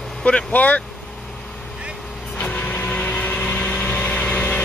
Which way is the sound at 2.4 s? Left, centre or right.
Left.